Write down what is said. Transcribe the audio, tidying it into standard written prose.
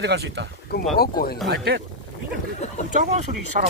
갈 수 있다. 그럼 뭐 얻고 형님. 아니, 대. 짜고 소리 이 사람.